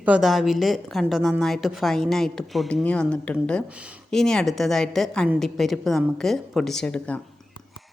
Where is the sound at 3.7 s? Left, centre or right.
Centre.